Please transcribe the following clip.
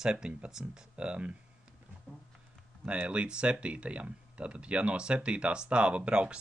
17, nē, līdz 7. Tātad, ja no 7. stāva brauks.